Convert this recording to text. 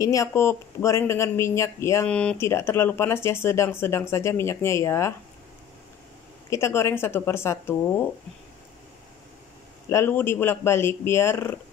Ini aku goreng dengan minyak yang tidak terlalu panas ya, sedang-sedang saja minyaknya ya. Kita goreng satu persatu. Lalu dibulak-balik biar